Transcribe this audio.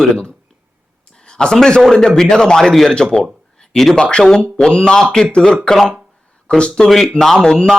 വരുന്നത്. Assemblies of ഗോഡിന്റെ ഭിന്നത മാറിയെന്ന് വിചാരിച്ചപ്പോൾ ഇരുപക്ഷവും ഒന്നാക്കി തീർക്കണം, ക്രിസ്തുവിൽ നാം.